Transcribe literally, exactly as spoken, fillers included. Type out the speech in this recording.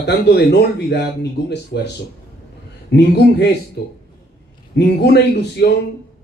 Tratando de no olvidar ningún esfuerzo, ningún gesto, ninguna ilusión.